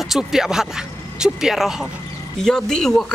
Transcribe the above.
चुप्पे भला चुप्पे रहब। यदि।